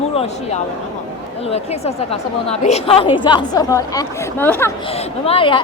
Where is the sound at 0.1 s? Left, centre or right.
Left.